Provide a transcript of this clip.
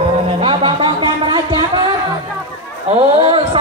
បាទបងបងកាមេរ៉ាចាប់អូ។